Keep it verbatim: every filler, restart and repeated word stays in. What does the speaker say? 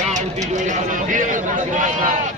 આવતી જોઈ.